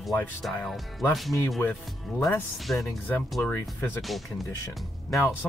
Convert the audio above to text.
Lifestyle left me with less than exemplary physical condition. Now, some